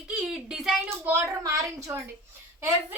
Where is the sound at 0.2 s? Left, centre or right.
Centre.